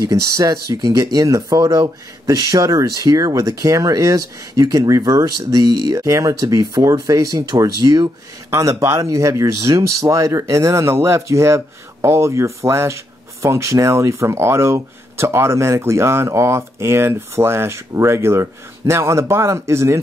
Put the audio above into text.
You can set so you can get in the photo. The shutter is here where the camera is. You can reverse the camera to be forward facing towards you. On the bottom you have your zoom slider, and then on the left you have all of your flash functionality from auto to automatically on, off, and flash regular. Now on the bottom is an